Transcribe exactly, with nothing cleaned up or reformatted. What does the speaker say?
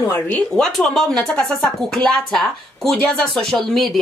January, watu ambao mnataka sasa kuklata kujaza social media.